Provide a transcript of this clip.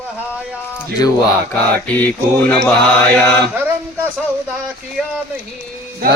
बहाया. जुआ काठी खून बहाया. धर्म का सौदा किया नहीं.